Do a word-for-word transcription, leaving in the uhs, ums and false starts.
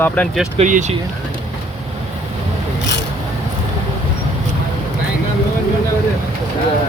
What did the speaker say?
આપણે ટેસ્ટ કરીએ છીએ.